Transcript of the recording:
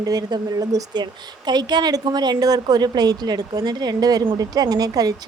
രണ്ടുപേരും തമ്മിലുള്ള ഗുസ്തിയാണ്. കഴിക്കാനെടുക്കുമ്പോൾ രണ്ടുപേർക്കും ഒരു പ്ലേറ്റിലെടുക്കും. എന്നിട്ട് രണ്ടുപേരും കൂടിയിട്ട് അങ്ങനെ കഴിച്ചു.